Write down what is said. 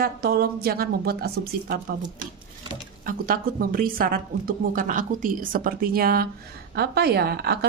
Tolong jangan membuat asumsi tanpa bukti. Aku takut memberi saran untukmu karena aku sepertinya apa ya, akan.